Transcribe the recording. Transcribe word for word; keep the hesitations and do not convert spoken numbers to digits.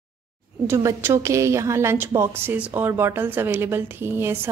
जो बच्चों के यहाँ लंच बॉक्सेस और बॉटल्स अवेलेबल थी, ये सब।